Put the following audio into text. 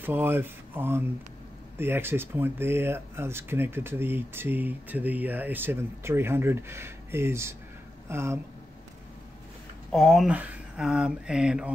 5 on the access point there is connected to the S7300 is on, and on.